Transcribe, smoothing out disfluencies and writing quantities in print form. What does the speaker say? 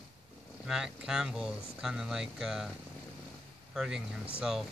Matt Campbell's kind of like hurting himself.